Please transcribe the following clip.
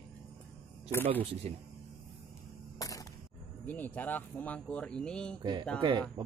Sudah bagus di sini. Begini cara memangkur ini. Oke, kita oke.